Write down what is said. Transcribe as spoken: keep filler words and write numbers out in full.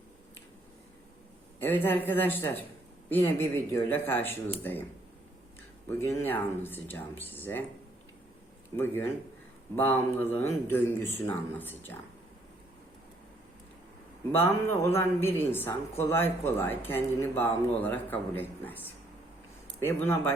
Evet arkadaşlar, yine bir videoyla karşınızdayım. Bugün ne anlatacağım size? Bugün bağımlılığın döngüsünü anlatacağım. Bağımlı olan bir insan kolay kolay kendini bağımlı olarak kabul etmez. Ve buna